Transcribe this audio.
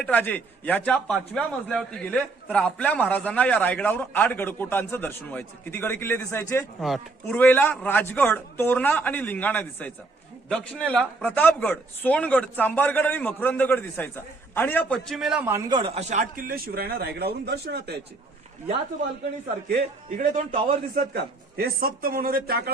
राजे याच्या पाचव्या मजल्यावरती गेले तर आपल्या महाराजांना या रायगडावरून 8 गडकोटांचं दर्शन व्हायचं. किती गड किल्ले दिसायचे? 8. पूर्वेला राजगड, तोरणा आणि लिंगाणा दिसायचा. दक्षिणेला प्रतापगड, सोनगड, चांभारगड आणि मकरंदगड दिसायचा आणि या पश्चिमेला मानगड असे 8 किल्ले शिवरायांना रायगडावरून दर्शनात यायचे. याच बाल्कनी सारखे इकडे दोन टॉवर दिसत का? हे सप्त मनोरे त्या काळात.